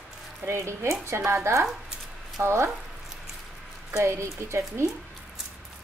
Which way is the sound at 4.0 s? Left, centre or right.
Right.